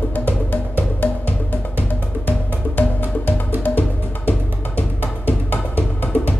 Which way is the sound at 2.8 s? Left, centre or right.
Left.